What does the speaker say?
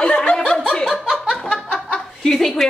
I have one too. Do you think we